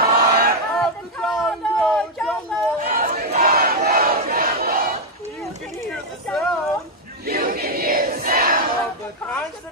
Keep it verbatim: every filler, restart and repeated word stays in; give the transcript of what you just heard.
Of the Congo jungle. Of the Congo jungle. You can hear the sound. You can hear the sound of the constant.